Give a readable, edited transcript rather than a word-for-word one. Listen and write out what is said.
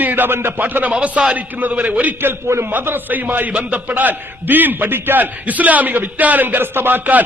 പിന്നീട് അവന്റെ പഠനം അവസാനിക്കുന്നതുവരെ ഒരിക്കൽ പോലും മദ്രസയുമായി ബന്ധപ്പെടാൻ, ദീൻ പഠിക്കാൻ, ഇസ്ലാമിക വിജ്ഞാനം കരസ്ഥമാക്കാൻ.